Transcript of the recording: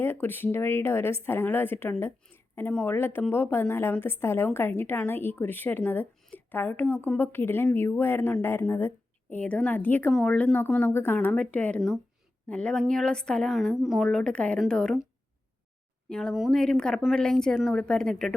കുരിശിന്റെ വഴിയുടെ ഓരോ സ്ഥലങ്ങൾ വെച്ചിട്ടുണ്ട്. അതിന്റെ മുകളിലെത്തുമ്പോൾ 14-ാമത്തെ സ്ഥലവും കഴിഞ്ഞിട്ടാണ് ഈ കുരിശ് വരുന്നത്. താഴോട്ട് നോക്കുമ്പോൾ കിടിലൻ വ്യൂ ആയിരുന്നു ഉണ്ടായിരുന്നത്. ഏതോ നദിയൊക്കെ മുകളിൽ നോക്കുമ്പോൾ നമുക്ക് കാണാൻ പറ്റുമായിരുന്നു. നല്ല ഭംഗിയുള്ള സ്ഥലമാണ്. മുകളിലോട്ട് കയറും തോറും ഞങ്ങൾ മൂന്നുപേരും കറുപ്പും വെള്ളയും ചേർന്ന് ഉടുപ്പായിരുന്നു ഇട്ടിട്ട്.